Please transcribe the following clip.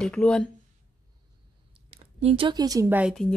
Được luôn. Nhưng trước khi trình bày thì